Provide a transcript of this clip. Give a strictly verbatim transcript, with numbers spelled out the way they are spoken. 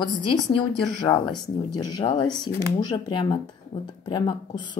Вот здесь не удержалась, не удержалась, и у мужа прямо, вот прямо кусочек.